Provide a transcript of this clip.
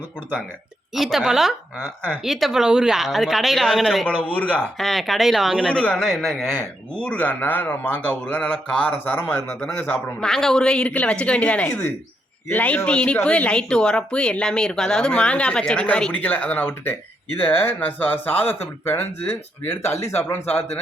கொடுத்தாங்க. ஈத்தப்பழம். ஈத்தப்பழம் ஊறுகாய், அது கடையில வாங்கினது. பேரிச்சம்பழம் ஊறுகாய். கடையில வாங்கினது. ஊறுகாய்னா என்னங்க? ஊறுகாய்னா மாங்காய் ஊறுகாய் நல்லா கார சாரமா இருந்தா தானங்க சாப்பிட முடியும். மாங்காய் ஊறுகாய் இருக்குல்ல, வச்சுக்க வேண்டியதானே. இனிக்குது. லைட்டு இனிப்பு, லைட்டு உரப்பு எல்லாமே இருக்கும். அதாவது மாங்காய் பச்சடி மாதிரி. எனக்கு அது பிடிக்கல, அதை நான் விட்டுட்டேன். இதை நான் சாதத்தை இப்படி பிணைஞ்சு இப்படி எடுத்து அள்ளி சாப்பிடலாம்னு சாதத்தை.